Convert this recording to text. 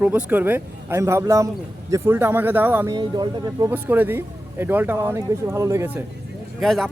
Propose করবে। আমি ভাবলাম যে ফুলটা আমাকে দাও, আমি এই ডলটাকে প্রপোজ করে দিই। এই ডলটা আমার অনেক বেশি ভালো লেগেছে গাইজ।